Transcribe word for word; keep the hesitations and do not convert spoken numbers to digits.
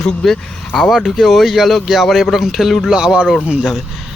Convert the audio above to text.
ঢুকবে, আবার ঢুকে ওই গেল, গিয়ে আবার এরকম ঠেলে উঠলো, আবার ওরকম যাবে।